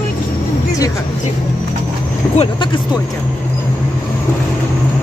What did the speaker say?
Тихо, тихо. Коля, так и стойте.